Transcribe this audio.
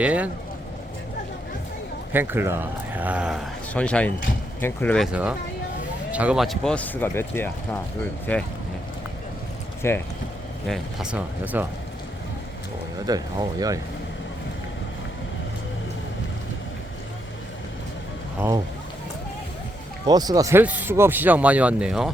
팬클럽. 야, 선샤인 팬클럽에서 자그마치 버스가 몇 대야? 하나, 둘, 셋, 넷, 셋, 넷, 다섯, 여섯, 여덟, 아홉, 열. 아우, 버스가 셀 수가 없이 장 많이 왔네요.